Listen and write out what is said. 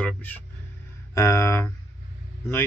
Zrobisz. No i